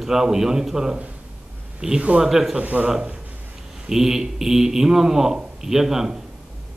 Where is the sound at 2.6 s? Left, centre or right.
Right.